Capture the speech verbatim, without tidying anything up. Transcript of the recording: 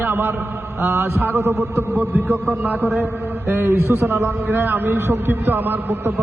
আমার স্বাগত বক্তব্য দীর্ঘক্ষণ না করে এই সূচনা লগ্নে আমি সংক্ষিপ্ত আমার বক্তব্য।